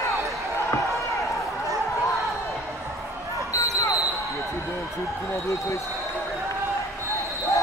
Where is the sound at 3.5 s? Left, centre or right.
Left.